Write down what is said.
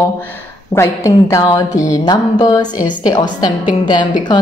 Writing down the numbers instead of stamping them, because